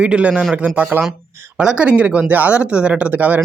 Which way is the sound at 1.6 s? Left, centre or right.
Right.